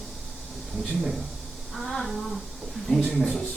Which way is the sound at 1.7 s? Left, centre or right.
Centre.